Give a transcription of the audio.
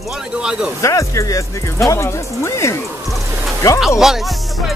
Marlon go, I go. That scary ass nigga. Marlon just win. Go. Marlon.